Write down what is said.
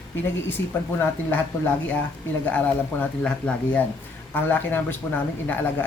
Pinag-iisipan po natin lahat to lagi ah. Pinag-aaralan po natin lahat lagi yan. Ang lucky numbers po namin, inaalagaan.